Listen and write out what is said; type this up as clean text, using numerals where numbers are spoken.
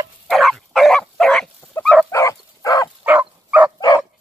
(no speech)